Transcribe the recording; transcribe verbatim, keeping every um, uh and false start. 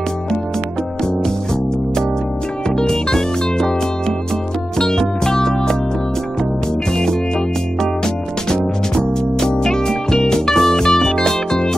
(no speech)